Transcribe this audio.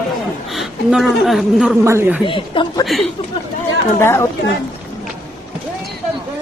Normal yun. Nadaot na.